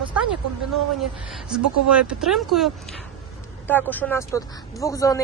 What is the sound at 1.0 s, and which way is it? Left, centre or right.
Speech, centre.